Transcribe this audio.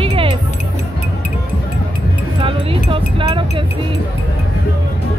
Saluditos, claro que sí.